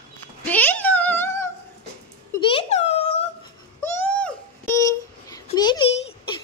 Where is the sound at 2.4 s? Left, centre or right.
Centre.